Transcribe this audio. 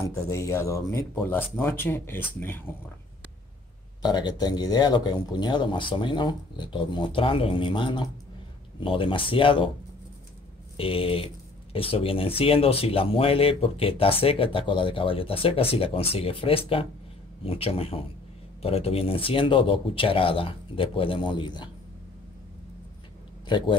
Antes de ir a dormir por las noches es mejor. Para que tenga idea lo que es un puñado más o menos, le estoy mostrando en mi mano, no demasiado. Eso viene siendo, si la muele, porque está seca, esta cola de caballo está seca, si la consigue fresca, mucho mejor. Pero esto viene siendo 2 cucharadas después de molida. Recuerda.